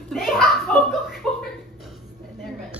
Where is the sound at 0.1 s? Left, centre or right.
Centre.